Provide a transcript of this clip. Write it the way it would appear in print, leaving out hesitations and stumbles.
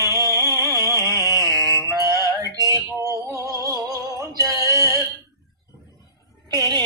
நாடி ஊஞ்சல்.